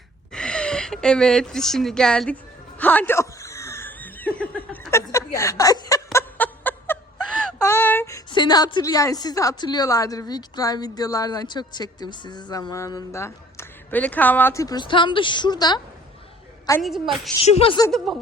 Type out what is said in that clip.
Evet, biz şimdi geldik. Hadi. Ay, seni hatırlıyor, yani sizi hatırlıyorlardır büyük ihtimal, videolardan çok çektim sizi zamanında. Böyle kahvaltı yapıyoruz. Tam da şurada. Anneciğim bak, şu masada.